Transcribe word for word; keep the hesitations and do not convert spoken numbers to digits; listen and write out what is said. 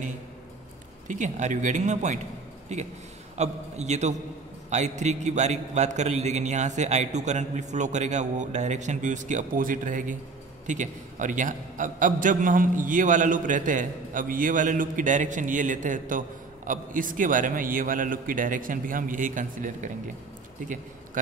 ठीक है, are you getting my point? ठीक है, अब ये तो I three की बारी बात कर ली, लेकिन यहाँ से आई टू करंट भी फ्लो करेगा, वो डायरेक्शन भी उसकी अपोजिट रहेगी। ठीक है, और यहाँ अब अब जब हम ये वाला लूप रहते हैं, अब ये वाले लूप की डायरेक्शन ये लेते हैं, तो अब इसके बारे में ये वाला लूप की डायरेक्शन भी हम यही कंसिडर करेंगे। ठीक है।